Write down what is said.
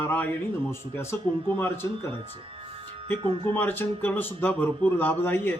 नारायणी नमोस्तुते असं कुंकुमार्चन करायचं. हे कुंकुमार्चन करणं सुद्धा भरपूर लाभदायी आहे.